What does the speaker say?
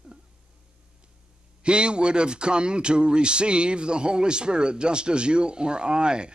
He would have come to receive the Holy Spirit just as you or I.